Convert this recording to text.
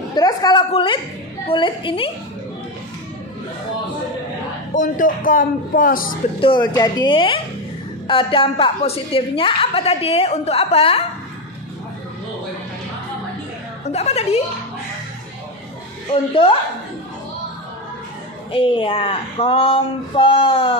Terus kalau kulit ini untuk kompos, betul. Jadi dampak positifnya apa tadi? Untuk apa? Untuk apa tadi? Untuk iya, kompos.